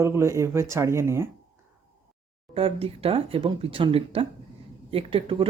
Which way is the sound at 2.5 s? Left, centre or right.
Right.